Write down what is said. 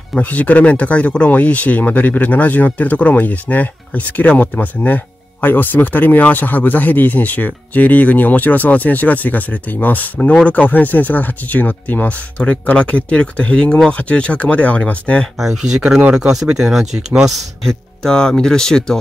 まあ、フィジカル面高いところもいいし、まあ、ドリブル70乗ってるところもいいですね。はい、スキルは持ってませんね。はい、おすすめ2人目はシャハブ・ザヘディ選手。J リーグに面白そうな選手が追加されています。能力はオフェンスセンスが80乗っています。それから決定力とヘディングも80近くまで上がりますね。はい、フィジカル能力は全て70いきます。ヘッダー、ミドルシュート、